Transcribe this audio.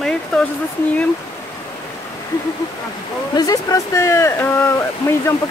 Мы их тоже заснимем. Но здесь просто мы идем по